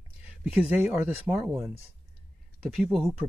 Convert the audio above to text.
Because they are the smart ones. The people who